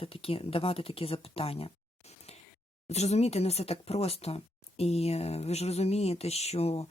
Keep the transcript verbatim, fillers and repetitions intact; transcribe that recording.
Такі, давати такі запитання. Зрозуміти, не все так просто. І ви ж розумієте, що